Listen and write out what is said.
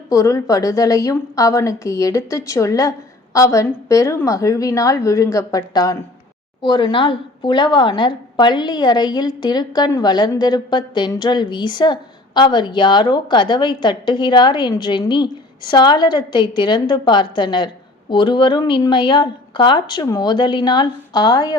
பொருள்படுதலையும் அவனுக்கு எடுத்துச் சொல்ல அவன் பெருமகிழ்வினால் விழுங்கப்பட்டான். ஒரு நாள் புலவாணர் பள்ளியறையில் திருக்கண் வளர்ந்திருப்பத் தென்றல் வீச, அவர் யாரோ கதவைத் தட்டுகிறார் என்றெண்ணிச் சாளரத்தைத் திறந்து பார்த்தனர். ஒருவரும் இன்மையால் காற்று மோதலினால் ஆய.